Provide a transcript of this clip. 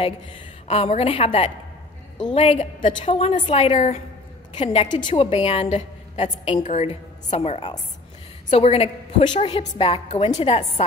We're gonna have that leg, the toe on a slider, connected to a band that's anchored somewhere else. So we're gonna push our hips back, go into that side.